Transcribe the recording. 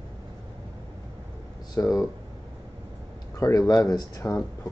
So card 11 is Tom.